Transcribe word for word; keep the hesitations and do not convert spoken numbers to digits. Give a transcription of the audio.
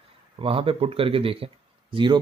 वहाँ पे पुट करके देखें, ज़ीरो।